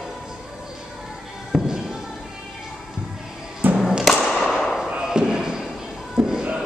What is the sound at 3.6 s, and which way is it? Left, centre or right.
Thump, right.